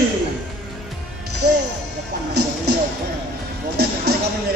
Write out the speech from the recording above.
Depan